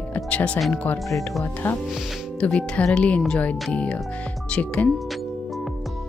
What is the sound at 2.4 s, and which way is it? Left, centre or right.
Speech, centre.